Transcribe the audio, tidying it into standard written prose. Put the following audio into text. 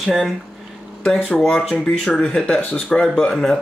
10. Thanks for watching. Be sure to hit that subscribe button at